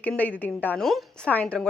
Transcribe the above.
కింద ఇది తింటాను. సాయంత్రం.